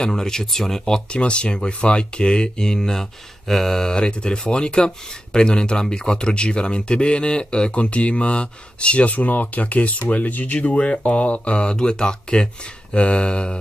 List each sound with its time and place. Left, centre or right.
0.0 s speech: centre
3.9 s speech: left